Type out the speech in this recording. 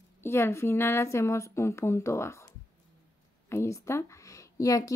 Y al final hacemos un punto bajo. Ahí está. Y aquí